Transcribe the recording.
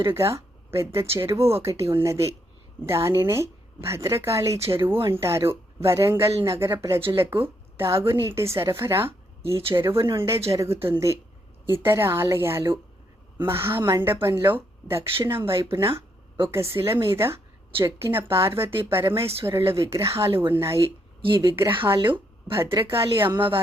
ఎదురుగా పెద్ద చెరువు ఒకటి ఉన్నది. దానినే భద్రకాళి చెరువు అంటారు. వరంగల్ నగర ప్రజలకు తాగునీటి సరఫరా ఈ చెరువు నుండే జరుగుతుంది. ఇతర ఆలయాలు. మహామండపంలో దక్షిణం వైపున ఒక శిల మీద చెక్కిన పార్వతీ పరమేశ్వరుల విగ్రహాలు ఉన్నాయి. ఈ విగ్రహాలు భద్రకాళి అమ్మవారి.